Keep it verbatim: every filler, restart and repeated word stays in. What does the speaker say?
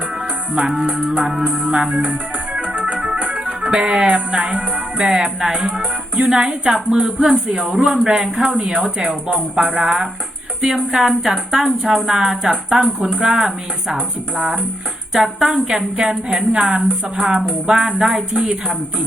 มันมันมัน แบบไหน แบบไหน อยู่ไหนจับมือเพื่อนเสี่ยวร่วมแรงข้าวเหนียวแจ่วบองปลาร้า เตรียมการจัดตั้งชาวนาจัดตั้งคนกล้ามี สามสิบ ล้าน จัดตั้งแก่นแกนแผนงานสภาหมู่บ้านได้ที่ทำกิน